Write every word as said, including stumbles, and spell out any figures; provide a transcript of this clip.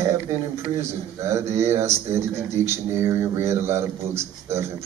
Have been in prison. I did. I studied the dictionary and read a lot of books and stuff in